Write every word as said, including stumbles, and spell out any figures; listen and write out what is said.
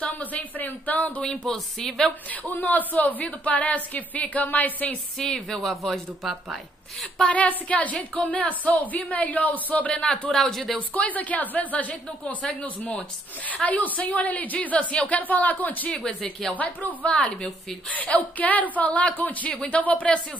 Estamos enfrentando o impossível, o nosso ouvido parece que fica mais sensível à voz do papai. Parece que a gente começa a ouvir melhor o sobrenatural de Deus, coisa que às vezes a gente não consegue nos montes. Aí o Senhor, ele diz assim: eu quero falar contigo, Ezequiel, vai pro vale, meu filho. Eu quero falar contigo, então vou precisar